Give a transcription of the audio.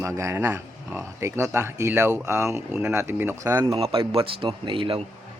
Gumagana na. Oh, take note ah, ilaw ang una natin binuksan. Mga 5 watts to na ilaw.